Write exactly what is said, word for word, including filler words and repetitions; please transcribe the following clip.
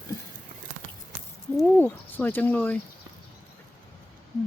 อู้สวยจังเลย